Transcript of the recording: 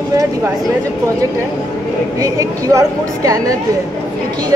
मेरा डिवाइस, मेरा जो प्रोजेक्ट है ये एक QR code scanner पे है, क्योंकि।